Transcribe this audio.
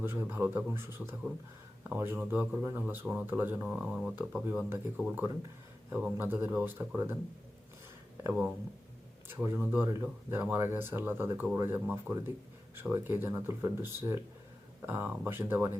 সবাই ভালো থাকুন, সুস্থ থাকুন, আমার জন্য দোয়া করবেন। আল্লাহ সুবহানাহু ওয়া তাআলা যেন আমার মতো পাপী বান্দাকে কবুল করেন এবং নাজাতের ব্যবস্থা করে দেন। এবং সবার জন্য দোয়া রইল, যারা মারা গেছে আল্লাহ তাদের কবর আযাব মাফ করে দিক, সবাইকে জান্নাতুল ফেরদৌসের বাসিন্দা বানিয়ে।